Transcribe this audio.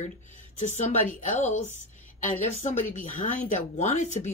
To somebody else and left somebody behind that wanted to be.